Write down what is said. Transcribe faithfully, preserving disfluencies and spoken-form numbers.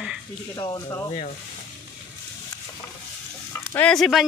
Hindi kita ako na Ayan si Ban.